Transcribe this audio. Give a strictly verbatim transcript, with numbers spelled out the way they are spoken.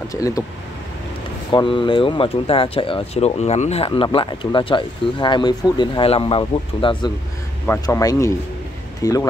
Chạy liên tục. Còn nếu mà chúng ta chạy ở chế độ ngắn hạn lặp lại, chúng ta chạy cứ hai mươi phút đến hai mươi lăm ba mươi phút chúng ta dừng và cho máy nghỉ, thì lúc